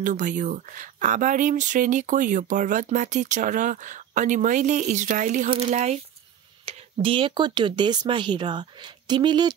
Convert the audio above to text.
भन्नुभयो, आबारिम श्रेणीको यो पर्वतमाथि चढ अनि मैले इजरायलीहरूलाई दिएको त्यो देशमा हेर। तिमीले।